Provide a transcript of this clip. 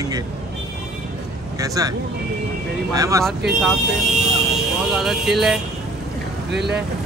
कैसा है? मेरी मालूमात के हिसाब से बहुत ज़्यादा चिल है, थ्रिल है।